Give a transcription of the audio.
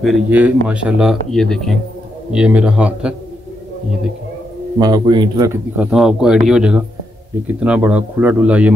फिर ये माशाल्लाह ये देखें, ये मेरा हाथ है, ये देखें मैं आपको ईंट रख के दिखाता हूँ, आपको आइडिया हो जाएगा ये कितना बड़ा खुला डुला ये।